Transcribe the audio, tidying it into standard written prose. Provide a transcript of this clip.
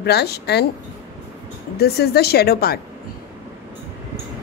Brush, and this is the shadow part.